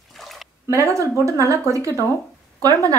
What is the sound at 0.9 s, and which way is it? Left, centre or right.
A woman's voice, right.